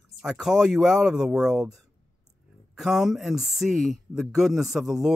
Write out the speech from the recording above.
I call you out of the world. Come and see the goodness of the Lord.